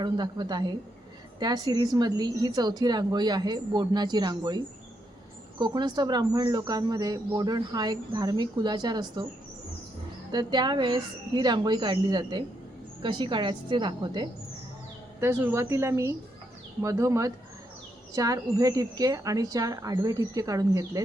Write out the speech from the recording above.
काढून दाखवत आहे. त्या सिरीजमधली ही चौथी रांगोळी आहे, बोडणाची रांगोळी. कोकणस्थ ब्राह्मण लोकांमध्ये बोडण हा एक धार्मिक कुलाचार असतो, तर त्यावेळेस ही रांगोळी काढली जाते. कशी काढायची ते दाखवते. तर सुरुवातीला मी मधोमध 4 उभे ठिपके आणि 4 आडवे ठिपके काढून घेतले.